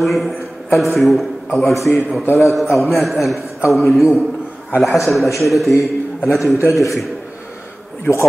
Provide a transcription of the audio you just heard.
1000 يورو أو 2000 أو 3 أو 100,000 أو مليون، على حسب الأشياء التي يتاجر فيها.